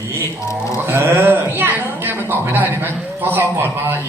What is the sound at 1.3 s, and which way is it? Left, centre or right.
A woman's voice, right.